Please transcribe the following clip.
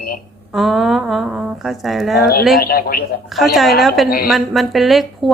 อ๋ออ๋ออ๋อเข้าใจแล้วเลข ใช่เขาเรียก เข้าใจแล้วเป็นมันเป็นเลขพวง